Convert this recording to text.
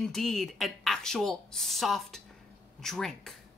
Indeed an actual soft drink.